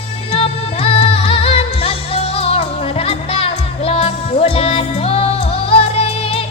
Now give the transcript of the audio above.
ลมพันมาตองระตามกลองผู้ลานโม เร